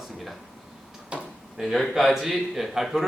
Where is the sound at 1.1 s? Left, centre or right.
Right.